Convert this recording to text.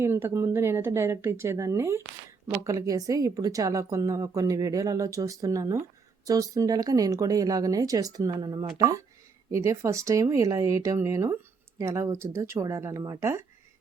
ఇంతకుముందు నేనైతే డైరెక్ట్ ఇచ్చేదాన్ని మొక్కలకేసి. ఇప్పుడు చాలా కొన్ని వీడియోలలో చూస్తున్నాను. చూస్తుండేలాగా నేను కూడా ఇలాగనే చేస్తున్నాను అనమాట. ఇదే ఫస్ట్ టైం ఇలా వేయటం. నేను ఎలా వచ్చిందో చూడాలన్నమాట.